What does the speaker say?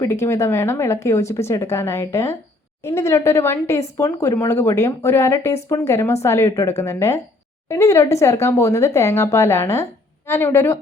പിടിക്കും വിധം വേണം ഇളക്കി യോജിപ്പിച്ചെടുക്കാനായിട്ട്. ഇനി ഇതിലോട്ടൊരു 1 ടീസ്പൂൺ കുരുമുളക് പൊടിയും ഒരു അര ടീസ്പൂൺ ഗരം മസാലയും ഇട്ട് കൊടുക്കുന്നുണ്ട്. ഇനി ഇതിലോട്ട് ചേർക്കാൻ പോകുന്നത് തേങ്ങാപ്പാലാണ്. ഞാനിവിടെ ഒരു